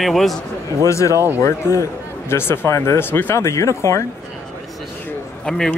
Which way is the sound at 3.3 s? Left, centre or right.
Left.